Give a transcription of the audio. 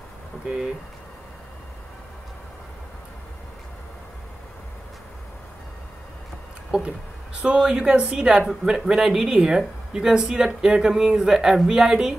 Okay. Okay, so you can see that when I dd here, you can see that here coming is the FBID.